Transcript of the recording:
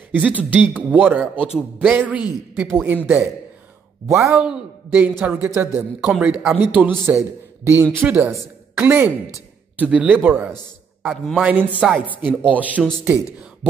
Is it to dig water or to bury people in there? While they interrogated them, Comrade Amitolu said the intruders claimed to be laborers at mining sites in Osun State.